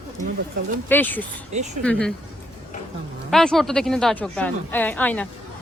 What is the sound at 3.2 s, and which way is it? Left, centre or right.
Speech, centre.